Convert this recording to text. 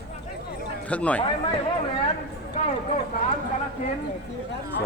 เทิกหน่อย ไม้วอแหวน 993 กาฬสินธุ์